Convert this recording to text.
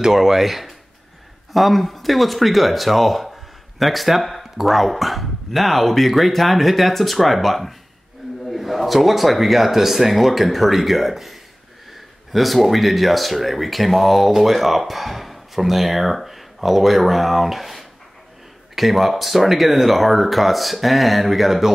Doorway. I think it looks pretty good. So next step, grout. Now would be a great time to hit that subscribe button. So it looks like we got this thing looking pretty good. This is what we did yesterday. We came all the way up from there, all the way around. Came up, starting to get into the harder cuts, and we got to build.